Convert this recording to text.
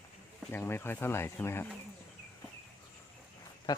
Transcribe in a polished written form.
ยังไม่ค่อยเท่าไหร่ใช่ไหมครับ ถ้า